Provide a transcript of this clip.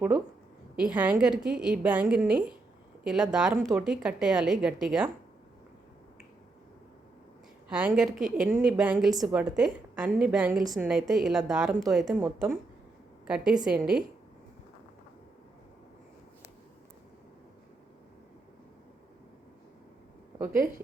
ఇప్పుడు ఈ హ్యాంగర్కి ఈ బ్యాంగిల్ని ఇలా దారంతో కట్టేయాలి గట్టిగా. హ్యాంగర్కి ఎన్ని బ్యాంగిల్స్ పడితే అన్ని బ్యాంగిల్స్ని అయితే ఇలా దారంతో అయితే మొత్తం కట్టేసేయండి. ఓకే.